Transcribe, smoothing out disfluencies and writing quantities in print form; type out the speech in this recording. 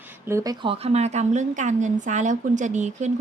หรือไปขอขมากรรมเรื่องการเงินซะแล้วคุณจะดีขึ้น